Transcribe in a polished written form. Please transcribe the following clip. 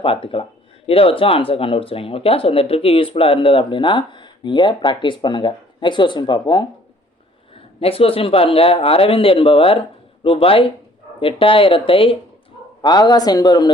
பார்த்துக்கலாம். இதை வச்சும் ஆன்சர் கண்டுபிடிச்சிருங்க. ஓகே, ஸோ இந்த ட்ரிக்கு யூஸ்ஃபுல்லாக இருந்தது அப்படின்னா நீங்கள் ப்ராக்டிஸ் பண்ணுங்கள். நெக்ஸ்ட் கொஸ்டின் பார்ப்போம். நெக்ஸ்ட் கொஸ்டின் பாருங்கள். அரவிந்த் என்பவர் ரூபாய் 8000 ஆகாஷ் என்பவர்.